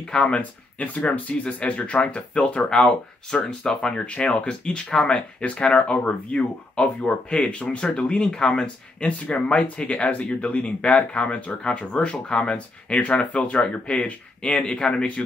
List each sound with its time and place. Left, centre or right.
0.1 s speech: left
0.4 s speech: left